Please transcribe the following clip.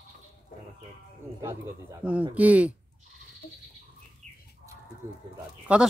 কি? কত?